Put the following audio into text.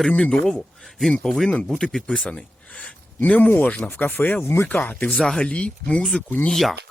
Терміново він повинен бути підписаний. Не можна в кафе вмикати взагалі музику ніяк.